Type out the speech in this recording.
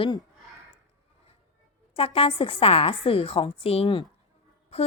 น จากการศึกษาสื่อของจริง